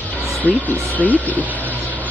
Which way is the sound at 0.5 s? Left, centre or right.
Left.